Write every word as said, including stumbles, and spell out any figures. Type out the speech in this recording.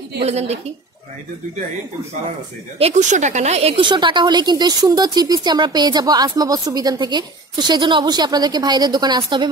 বলে দেন দেখি। একুশশো টাকা না? একুশশো টাকা হলে কিন্তু এই সুন্দর থ্রি পিসটি আমরা পেয়ে যাবো আসমা বস্ত্র বিতান থেকে। তো সেই জন্য অবশ্যই আপনাদেরকে ভাইদের দোকানে আসতে হবে।